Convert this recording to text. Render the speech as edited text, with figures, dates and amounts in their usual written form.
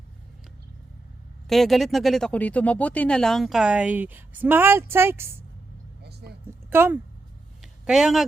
Kaya galit na galit ako dito. Mabuti na lang kay Mahal, Sykes. Come. Kaya nga.